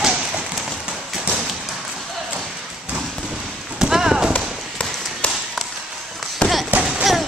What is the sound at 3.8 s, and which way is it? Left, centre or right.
Clip-clop, centre.